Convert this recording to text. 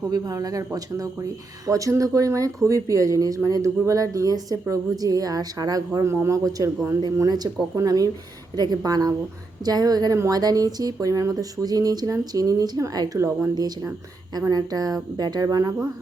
খুবই ভালো লাগে আর পছন্দও করি। পছন্দ করি মানে খুবই প্রিয় জিনিস। মানে দুপুরবেলা নিয়ে এসছে প্রভুজি, আর সারা ঘর মমা করছে গন্ধে, মনে হচ্ছে কখন আমি এটাকে বানাবো। যাই হোক, এখানে ময়দা নিয়েছি, পরিমাণ মতো সুজি নিয়েছিলাম, চিনি নিয়েছিলাম আর একটু লবণ দিয়েছিলাম। এখন একটা ব্যাটার বানাবো।